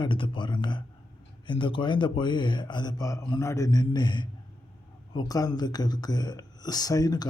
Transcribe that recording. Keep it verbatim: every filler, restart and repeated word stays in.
எடுத்து பாருங்க. இந்த குழந்தை போய் அதை ப முன்னாடி நின்று உட்காந்துக்கிறதுக்கு சைனுக்கு.